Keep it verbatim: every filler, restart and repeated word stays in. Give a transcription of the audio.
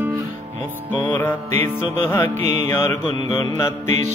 मुस्कुराती सुबह की और गुनगुनाती।